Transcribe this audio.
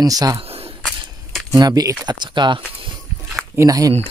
Sa nga biik at saka inahin.